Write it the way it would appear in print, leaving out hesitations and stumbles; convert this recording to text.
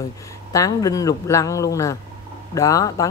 Tán đinh lục lăng luôn nè. Đó, tán.